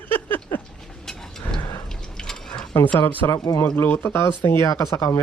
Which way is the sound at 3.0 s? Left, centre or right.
Left.